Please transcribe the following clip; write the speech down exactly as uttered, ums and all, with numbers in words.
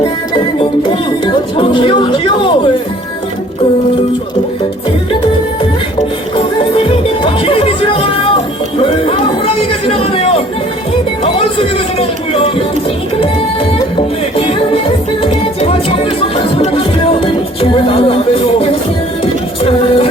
어, 귀여워, 귀여워. 아, 기린이 지나가나요? 아, 호랑이가 지나가네요. 아, 원숭이도 지나가고요. 네, 아, 정글 속 한 소녀 같아요. 왜 나는 안 해줘?